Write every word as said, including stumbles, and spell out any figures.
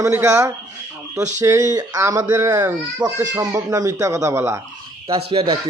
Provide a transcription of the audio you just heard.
মনিকা, তো সেই আমাদের আহ, পক্ষে সম্ভব না মিথ্যা কথা বলা। তাসফিয়া ডাকতে।